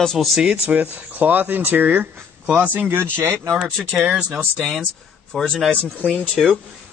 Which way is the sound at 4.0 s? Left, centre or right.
Right.